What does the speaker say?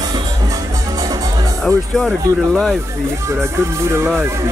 I was trying to do the live feed, but I couldn't do the live feed.